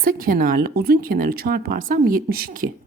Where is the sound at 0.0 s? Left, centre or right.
Right.